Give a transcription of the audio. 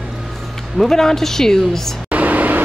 Moving on to shoes.